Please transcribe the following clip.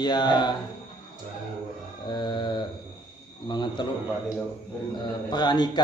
Ia mangan teluk pranikah.